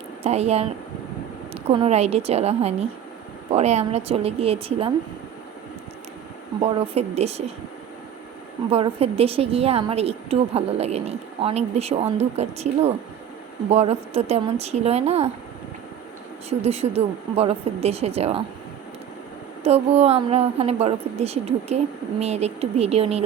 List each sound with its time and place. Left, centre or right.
0.2 s a woman's voice: right
6.6 s a woman's voice: right
8.7 s a woman's voice: right
16.5 s a woman's voice: right
19.6 s a woman's voice: right